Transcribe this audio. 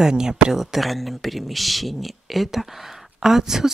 При латеральном перемещении – это отсутствие.